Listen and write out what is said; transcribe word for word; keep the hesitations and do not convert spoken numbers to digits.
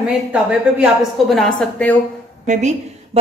में तवे पे भी आप इसको बना सकते हो, में भी।